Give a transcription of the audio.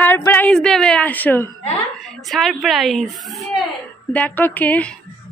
Surprise দেবে, আসো। Surprise দেখো কে।